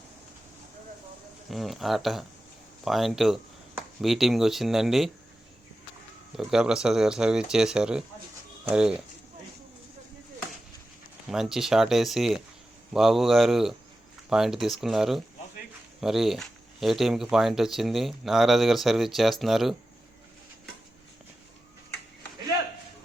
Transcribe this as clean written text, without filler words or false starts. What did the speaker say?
ఆట point B టీంకి వచ్చిందండి. దుర్గాప్రసాద్ గారు సర్వీస్ చేశారు. మరి మంచి షాట్ వేసి బాబు గారు పాయింట్ తీసుకున్నారు. మరి ఏ టీంకి పాయింట్ వచ్చింది. నాగరాజు గారు సర్వీస్ చేస్తున్నారు.